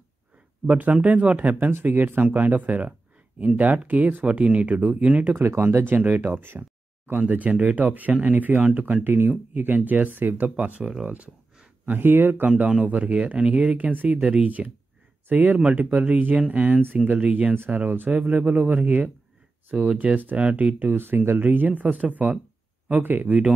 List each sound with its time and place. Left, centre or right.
0.7 s speech: right
1.7 s speech: right
5.4 s speech: right
10.5 s speech: centre
11.8 s speech: right
12.4 s speech: right